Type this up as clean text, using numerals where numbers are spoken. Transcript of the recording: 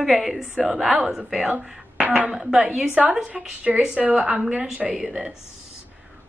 Okay, so that was a fail. But you saw the texture, so I'm gonna show you this.